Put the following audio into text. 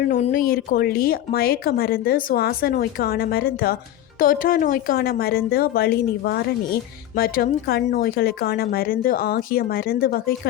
நுண்ணுயிர் கொல்லி, மயக்க மருந்து, சுவாச நோய்க்கான மருந்து, தொற்றா நோய்க்கான மருந்து, வலி நிவாரணி மற்றும் கண் நோய்களுக்கான மருந்து ஆகிய மருந்து வகைகள்.